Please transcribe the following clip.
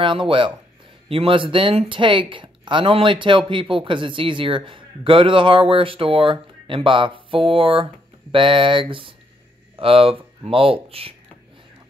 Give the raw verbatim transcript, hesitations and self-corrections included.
Around the well. You must then take, I normally tell people because it's easier, go to the hardware store and buy four bags of mulch.